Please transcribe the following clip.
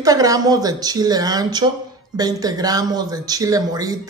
30 gramos de chile ancho, 20 gramos de chile morita.